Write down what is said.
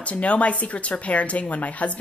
To know my secrets for parenting when my husband